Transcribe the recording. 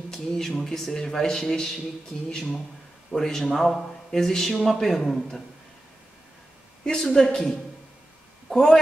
Vaisheshikismo que seja, Vaisheshikismo original, existiu uma pergunta. Isso daqui, qual é